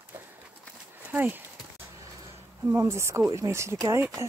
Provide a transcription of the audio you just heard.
Hey, and Mum's escorted me to the gate.